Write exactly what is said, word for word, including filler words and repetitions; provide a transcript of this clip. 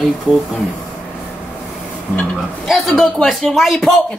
You poking me? That's a good question. Why you poking?